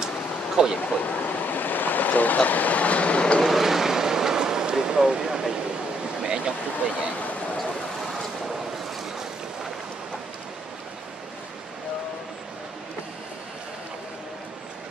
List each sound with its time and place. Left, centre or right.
0.6 s speech: right
1.0 s vehicle: left
2.3 s speech: left
3.4 s vehicle: centre; by 5.4 s right
6.2 s a sound: right